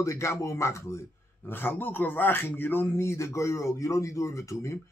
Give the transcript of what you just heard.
In the chaluk of Achim, you don't need a goyrol, you don't need Urim V'Tumim.